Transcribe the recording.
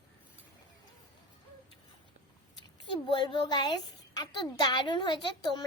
কি বলবো গাইস, এত দারুণ হয়েছে। তোমরা।